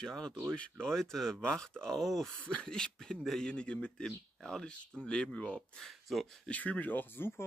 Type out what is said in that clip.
Jahre durch. Leute, wacht auf! Ich bin derjenige mit dem herrlichsten Leben überhaupt. So, ich fühle mich auch super.